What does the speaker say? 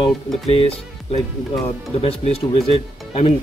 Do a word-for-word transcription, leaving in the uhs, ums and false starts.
The place, like uh, the best place to visit. I mean.